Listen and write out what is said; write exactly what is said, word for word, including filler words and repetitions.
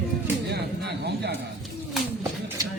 ညငါခေါင်းကြတာ။